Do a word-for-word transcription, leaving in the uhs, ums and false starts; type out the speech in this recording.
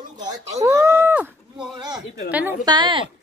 Cái nông ta.